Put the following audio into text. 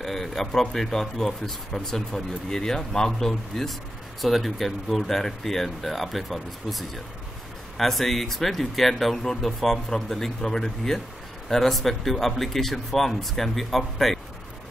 Appropriate RTO office concerned for your area, marked out this so that you can go directly and apply for this procedure. As I explained, you can download the form from the link provided here. Respective application forms can be obtained.